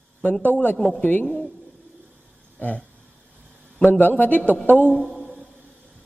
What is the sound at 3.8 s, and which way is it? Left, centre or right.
A man's voice, left.